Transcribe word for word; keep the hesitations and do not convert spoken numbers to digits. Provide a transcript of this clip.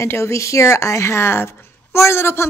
And over here I have more little pumpkins.